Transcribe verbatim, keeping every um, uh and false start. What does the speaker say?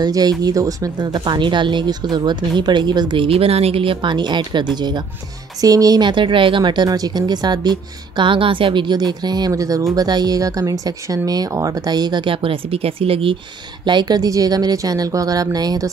जाएगी तो उसमें इतना ज़्यादा पानी डालने की उसको ज़रूरत नहीं पड़ेगी, बस ग्रेवी बनाने के लिए आप पानी ऐड कर दीजिएगा। सेम यही मेथड रहेगा मटन और चिकन के साथ भी। कहाँ कहाँ से आप वीडियो देख रहे हैं मुझे ज़रूर बताइएगा कमेंट सेक्शन में, और बताइएगा कि आपको रेसिपी कैसी लगी। लाइक कर दीजिएगा मेरे चैनल को अगर आप नए हैं तो।